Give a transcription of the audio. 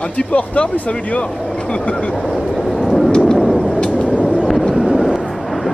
Un petit peu en retard, mais ça s'améliore.